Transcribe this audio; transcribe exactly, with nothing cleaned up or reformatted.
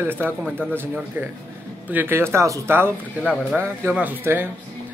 Le estaba comentando al señor que, pues, que yo estaba asustado, porque la verdad, yo me asusté.